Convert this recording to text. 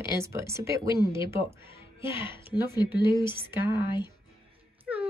It is, but it's a bit windy, but yeah, lovely blue sky.